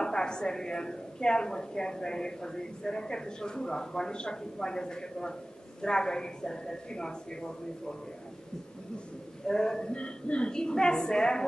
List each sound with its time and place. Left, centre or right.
0.0 s a woman's voice: centre
9.5 s a woman's voice: centre
9.9 s a woman's voice: left